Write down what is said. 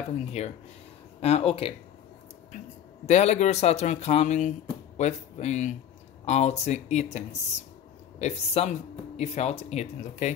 Happening here. Okay, the Allegory Saturn coming with out items, with some if out items, okay?